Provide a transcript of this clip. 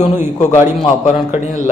Eco ગાડીમાં અપહરણ કરીને.